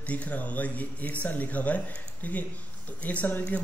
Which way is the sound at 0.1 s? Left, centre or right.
Left.